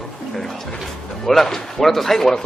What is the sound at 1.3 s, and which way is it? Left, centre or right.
Speech, centre.